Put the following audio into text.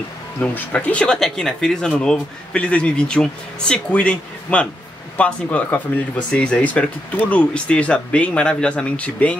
Não, pra quem chegou até aqui, né? Feliz ano novo, feliz 2021. Se cuidem, mano, passem com a família de vocês aí. Espero que tudo esteja bem, maravilhosamente bem.